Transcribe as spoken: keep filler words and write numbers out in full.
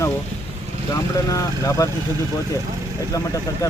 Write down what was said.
ગામડાના લાભાર્થી સુધી પહોંચે એટલા માટે સરકાર.